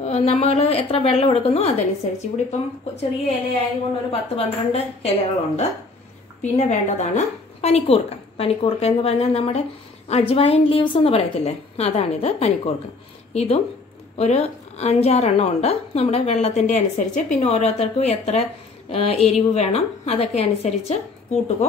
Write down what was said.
നമ്മൾ എത്ര വെള്ളം എടുക്കുന്നോ അതനുസരിച്ച്. ഇവിടെ ഇപ്പം ചെറിയ ഇലയായതുകൊണ്ട് ഒരു 10-12 ഇലകളുണ്ട്. പിന്നെ വേണ്ടതാണ് പനിക്കൂർക്ക. പനിക്കൂർക്ക എന്ന് പറഞ്ഞാൽ നമ്മുടെ അജ്വൈൻ ലീവ്സ് എന്ന് പറയത്തില്ലേ, അതാണിത് പനിക്കൂർക്ക. ഇതും ഒരു 5-6 എണ്ണം ഉണ്ട് നമ്മുടെ വെള്ളത്തിന്റെ അനുസരിച്ച്. പിന്നെ ഓരോരുത്തർക്കും എത്ര എരിവ് വേണം അതൊക്കെ അനുസരിച്ച് കൂട്ടുകയോ.